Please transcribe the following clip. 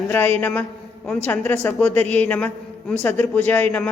சந்திராய நம. ஓம் சந்திர சகோதரியை நம. ஓம் சதுர்புஜாய நம.